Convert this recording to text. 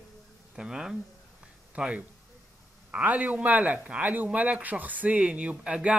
تمام. طيب علي وملك، علي وملك شخصين يبقى جمع.